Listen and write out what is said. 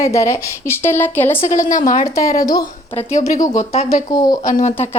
ಇದ್ದಾರೆ. ಇಷ್ಟೆಲ್ಲ ಕೆಲಸಗಳನ್ನು ಮಾಡ್ತಾ ಇರೋದು ಪ್ರತಿಯೊಬ್ಬರಿಗೂ ಗೊತ್ತಾಗಬೇಕು ಅನ್ನುವಂಥ.